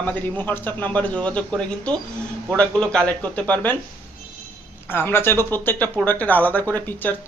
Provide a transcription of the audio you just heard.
আমাদের imo WhatsApp নাম্বারে যোগাযোগ করে কিন্তু প্রোডাক্টগুলো কালেক্ট করতে পারবেন। আমরা চাইবো প্রত্যেকটা প্রোডাক্টের আলাদা করে পিকচার।